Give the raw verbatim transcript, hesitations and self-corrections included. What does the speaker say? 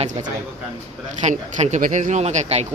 สิไป ไกลกว่ากัน คันคันขึ้นไปเทสโนมันก็ไกล